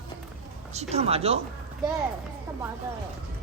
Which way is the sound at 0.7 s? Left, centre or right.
Right.